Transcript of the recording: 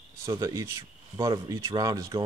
So that each butt of each round is going.